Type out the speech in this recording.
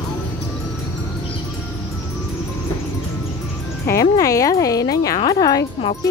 Hẻm này thì nó nhỏ thôi, một chiếc.